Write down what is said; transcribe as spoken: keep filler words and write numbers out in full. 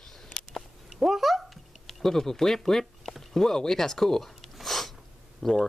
Whip, whip, whip, whip, whip. Whoa, way past cool. Roar.